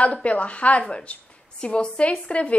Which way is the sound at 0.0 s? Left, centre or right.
Left.